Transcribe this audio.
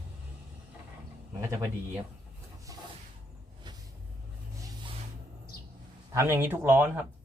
มันก็จะพอดีครับ ทำอย่างนี้ทุกล้อนะครับ